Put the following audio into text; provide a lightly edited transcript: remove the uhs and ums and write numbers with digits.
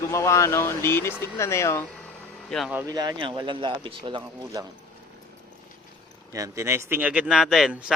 Gumawa, no? Ang linis tignan eh, oh. Yan, kabila niya, walang labis, walang kulang. Yan, tinesting agad natin.